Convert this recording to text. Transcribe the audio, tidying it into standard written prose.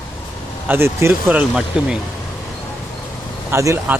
அது திருக்குறள் மட்டுமே. அதில்.